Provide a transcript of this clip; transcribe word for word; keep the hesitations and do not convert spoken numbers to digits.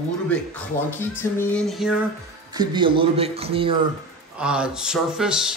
A little bit clunky to me in here. Could be a little bit cleaner uh, surface.